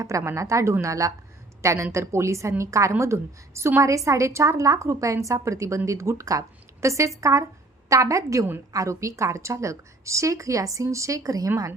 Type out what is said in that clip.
प्रमाणात आढळून आला. त्यानंतर पोलिसांनी कारमधून सुमारे 4.5 लाख रुपयांचा प्रतिबंधित गुटखा तसेच कार ताब्यात घेऊन आरोपी कारचालक शेख यासीन शेख रेहमान.